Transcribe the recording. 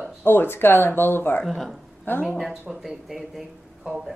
Oh, it's Skyline Boulevard. Uh-huh. Oh. I mean, that's what they called that.